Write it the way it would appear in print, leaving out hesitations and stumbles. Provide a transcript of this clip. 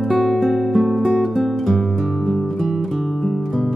(no speech)